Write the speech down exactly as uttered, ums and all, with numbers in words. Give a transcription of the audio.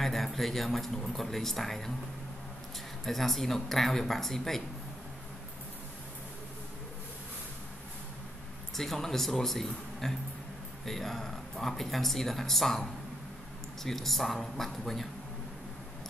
ដែល player មួយចំនួនគាត់លេង style ហ្នឹងដោយសារស៊ីនៅក្រៅវាបាក់ស៊ីពេកស៊ីក្នុងហ្នឹងវាស្រួលស៊ីណាហើយប្រអប់ H M C ដល់ថាសល់ស៊ីទៅសល់បាត់ទៅវិញ។